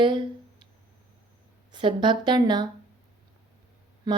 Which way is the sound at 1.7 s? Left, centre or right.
Centre.